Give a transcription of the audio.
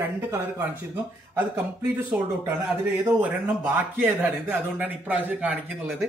രണ്ട് കളർ കാണിച്ചിരുന്നു, അത് complete sold out ആണ്. അതിൽ ഏതോ ഒരെണ്ണം ബാക്കിയായതാണ് ഇത്, അതുകൊണ്ടാണ് ഇപ്രാവശ്യം കാണിക്കുന്നുള്ളത്.